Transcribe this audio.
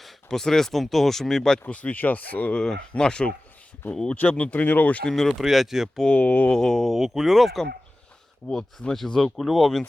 Посредством того, що мій батько в свій час начав учебно-тренировочне мероприятие по окуліровкам. Вот, значить, заокулював він.